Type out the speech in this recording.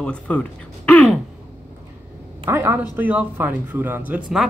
With food. I honestly love fighting Foodons. It's not